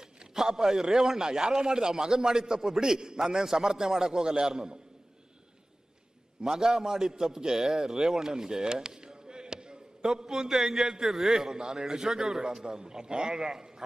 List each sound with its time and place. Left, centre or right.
0.2 s a man's voice: right
3.2 s a man's voice: centre
6.4 s a man's voice: centre